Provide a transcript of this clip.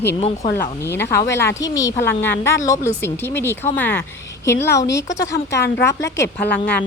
หินมงคลเหล่านี้นะคะ เวลาที่มีพลังงานด้านลบหรือสิ่งที่ไม่ดีเข้ามา หินเหล่านี้ก็จะทำการรับและเก็บพลังงาน